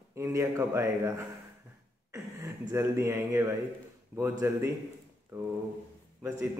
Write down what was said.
India कब आएगा? जल्दी आएंगे भाई, बहुत जल्दी। तो बस इतना।